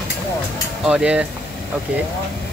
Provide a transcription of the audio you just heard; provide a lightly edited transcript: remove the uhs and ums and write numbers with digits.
Oh, dia okey.